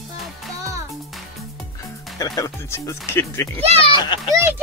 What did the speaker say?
Papa. I was just kidding. Yes!